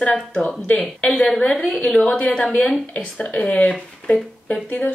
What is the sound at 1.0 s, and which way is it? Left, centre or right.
Speech, centre.